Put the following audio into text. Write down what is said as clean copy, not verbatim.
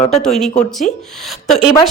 পরোটা তৈরি করছি। তো এবার।